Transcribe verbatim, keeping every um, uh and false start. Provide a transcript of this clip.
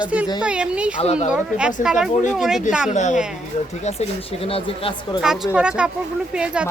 Silk তো এমনিই সুন্দর, এক কালারগুলো অনেক দাম। হ্যাঁ, ঠিক আছে, কিন্তু সেখানে আজকে কাজ করা কাজ করা কাপড়গুলো পেয়ে যাচ্ছেন।